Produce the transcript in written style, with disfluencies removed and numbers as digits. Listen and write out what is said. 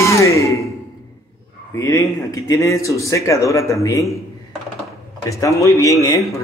Miren, aquí tiene su secadora también. Está muy bien, ¿eh?